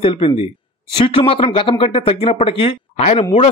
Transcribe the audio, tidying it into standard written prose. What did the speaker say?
తెలిపింది. సీట్లు మాత్రం గతం కంటే తగ్గినప్పటికీ ఆయన మూడో